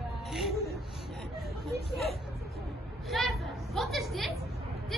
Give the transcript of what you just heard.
Greve, wat is dit? Dit